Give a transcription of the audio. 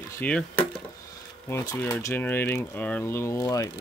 Here, once we are generating our little light.